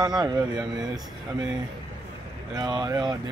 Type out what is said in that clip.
Not really. I mean, they're all.